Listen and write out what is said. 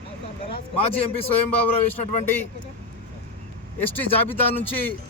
మాజీ ఎంపీ సోయం బాపురావు వేసినటువంటి ఎస్టీ జాబితా నుంచి.